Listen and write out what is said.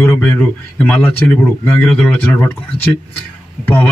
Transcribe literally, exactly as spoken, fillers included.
దూరం పోయినరు. మళ్ళీ వచ్చింది ఇప్పుడు గంగిరెద్దులు వచ్చినట్టు పట్టుకొని వచ్చి.